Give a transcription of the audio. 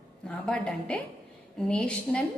నాబార్డ్ అంటే నేషనల్